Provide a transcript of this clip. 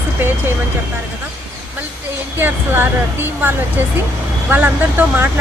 Pay చేయమని చెప్పారు కదా. మళ్ళీ ఎన్టీఆర్ సార్ టీం వాళ్ళు వచ్చేసి వాళ్ళందరితో.